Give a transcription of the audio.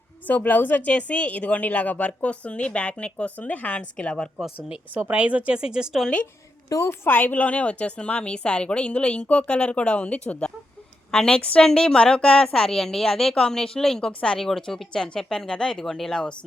So blouse వచ్చేసి ఇదిగోండి, ఇలాగ వర్క్ వస్తుంది, బ్యాక్ నెక్ వస్తుంది, హ్యాండ్స్కి ఇలా వర్క్ వస్తుంది. సో ప్రైస్ వచ్చేసి జస్ట్ ఓన్లీ 25లోనే వచ్చేస్తుంది మా మీ శారీ కూడా. ఇందులో ఇంకో కలర్ కూడా ఉంది, చూద్దాం. అండ్ నెక్స్ట్ అండి, మరొక శారీ అండి. అదే కాంబినేషన్లో ఇంకొక శారీ కూడా చూపించాను, చెప్పాను కదా. ఇదిగోండి, ఇలా వస్తుంది.